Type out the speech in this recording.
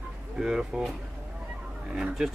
Beautiful. And just